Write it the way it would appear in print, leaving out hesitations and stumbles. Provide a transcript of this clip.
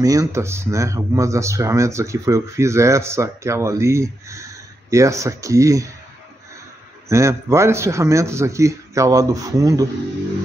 Ferramentas, né? Algumas das ferramentas aqui foi eu que fiz, essa, aquela ali, essa aqui, né? Várias ferramentas aqui, aquela lá do fundo.